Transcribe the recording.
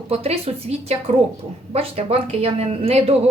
По три суцвіття кропу. Бачите, банки я не.